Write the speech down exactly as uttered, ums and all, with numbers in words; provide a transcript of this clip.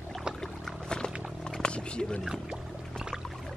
Siap-siap bani.